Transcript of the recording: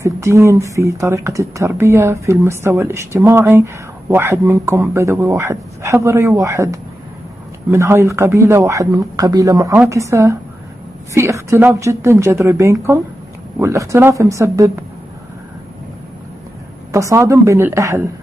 في الدين، في طريقة التربية، في المستوى الاجتماعي. واحد منكم بدوي، واحد حضري، واحد من هاي القبيلة، واحد من قبيلة معاكسة. في اختلاف جدا جذري بينكم، والاختلاف مسبب تصادم بين الأهل.